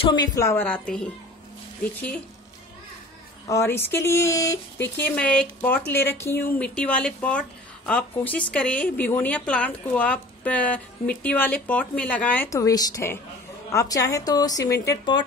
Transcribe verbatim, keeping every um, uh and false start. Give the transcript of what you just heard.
में फ्लावर आते हैं। देखिए, और इसके लिए देखिए मैं एक पॉट ले रखी हूँ, मिट्टी वाले पॉट। आप कोशिश करें बिगोनिया प्लांट को आप मिट्टी वाले पॉट में लगाएं तो वेस्ट है। आप चाहे तो सीमेंटेड पॉट।